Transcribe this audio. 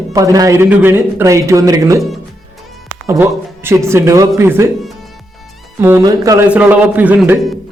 10,000 രൂപയാണ് റേറ്റ് വന്നിരിക്കുന്നത്. അപ്പോൾ ഷിറ്റ്സിന്റെ പപ്പീസ് 3 കളേഴ്സിലുള്ള പപ്പീസ് ഉണ്ട്.